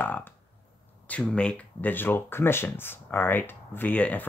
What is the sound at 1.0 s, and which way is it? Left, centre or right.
Speech, left.